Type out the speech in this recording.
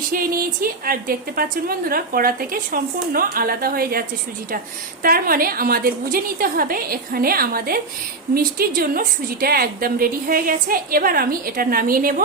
মিশিয়ে নিয়েছি। আর দেখতে পাচ্ছেন বন্ধুরা, কড়া থেকে সম্পূর্ণ আলাদা হয়ে যাচ্ছে সুজিটা। তার মানে আমাদের বুঝে নিতে হবে এখানে আমাদের মিষ্টির জন্য সুজিটা একদম রেডি হয়ে গেছে। এবার আমি এটা নামিয়ে নেব।